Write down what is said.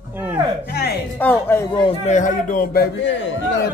Hey. Oh, hey, Rosemary, how you doing, baby? Yeah.